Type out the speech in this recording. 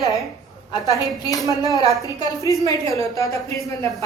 आहे. आता हे फ्रीजमधनं रात्री काल फ्रीजमध्ये ठेवलं होतं, आता फ्रीजमधनं.